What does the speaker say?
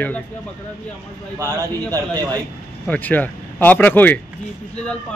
क्या बकरा भी अमाज भाई। भाड़ा भी करते हैं भाई। अच्छा, आप रखोगे? जी, पिछले साल।